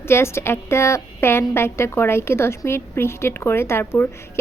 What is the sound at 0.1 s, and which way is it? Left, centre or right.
A woman's voice, left.